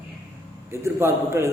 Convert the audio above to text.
எதிர்பார்ப்புகள்.